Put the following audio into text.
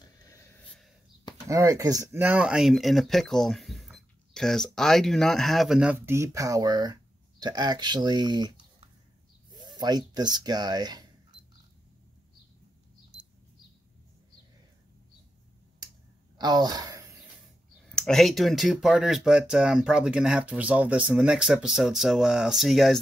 Alright, because now I am in a pickle, because I do not have enough D power to actually fight this guy. I hate doing two-parters, but I'm probably going to have to resolve this in the next episode, so I'll see you guys.